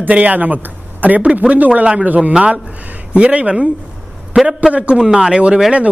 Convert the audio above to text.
தெரியாது நமக்கு. அதை எப்படி புரிந்து கொள்ளலாம் என்று சொன்னால், இறைவன் பிறப்பதற்கு முன்னாலே ஒருவேளை அந்த